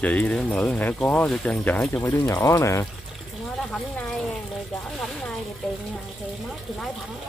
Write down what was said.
Chị để mở hả có cho trang trải cho mấy đứa nhỏ nè. Nó đó hôm nay rồi gỡ hôm nay thì tiền thì mất thì nói thẳng.